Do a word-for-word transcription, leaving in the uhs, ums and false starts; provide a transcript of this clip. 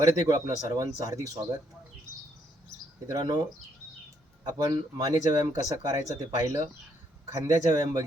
परत एक वेळा आपणा सर्वांचं हार्दिक स्वागत. मित्रांनो, आपण मानेचा व्यायाम कसा करायचा ते पाहिलं, खांद्याचा व्यायाम बघितला.